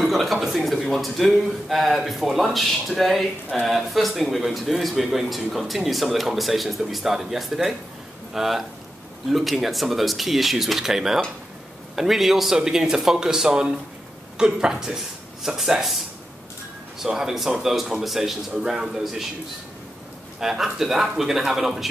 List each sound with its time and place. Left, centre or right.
0.0 s a man's voice: centre
17.0 s speech: centre
20.3 s speech: centre